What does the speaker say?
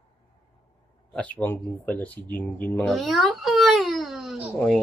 Aswang din pala si Jinjin, mga. Uy.